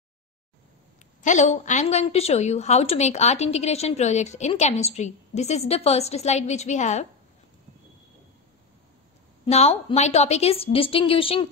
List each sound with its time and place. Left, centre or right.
1.2 s a woman's voice: left
9.5 s a woman's voice: left